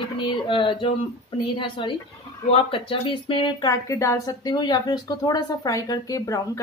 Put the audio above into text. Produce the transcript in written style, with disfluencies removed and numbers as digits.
पनीर जो पनीर है सॉरी, वो आप कच्चा भी इसमें काट के डाल सकते हो या फिर उसको थोड़ा सा फ्राई करके ब्राउन।